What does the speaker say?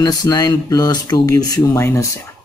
-9 plus 2 gives you -7.